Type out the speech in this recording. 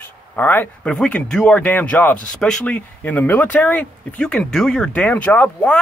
All right? But if we can do our damn jobs, especially in the military, if you can do your damn job, why